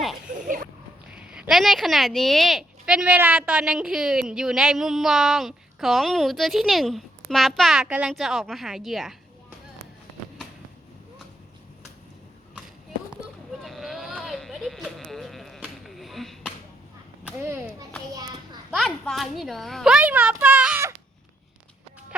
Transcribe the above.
และในขณะนี้เป็นเวลาตอนกลางคืนอยู่ในมุมมองของหมูตัวที่หนึ่งหมาป่ากำลังจะออกมาหาเหยื่อ บ้านฟางนี่นะ เฮ้ยหมาป่า